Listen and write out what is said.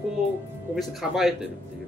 こうお店構えてるっていう。